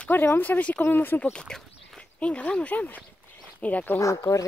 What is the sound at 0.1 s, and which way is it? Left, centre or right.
Speech, left.